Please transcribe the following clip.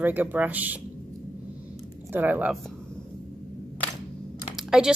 Rigger brush that I love. I just